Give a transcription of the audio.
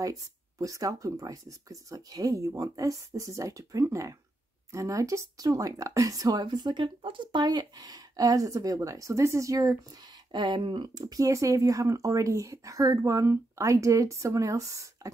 With scalping prices, because it's like, hey, you want this? This is out of print now. And I just don't like that. So I was like, I'll just buy it as it's available now. So this is your PSA if you haven't already heard one. I did, someone else, I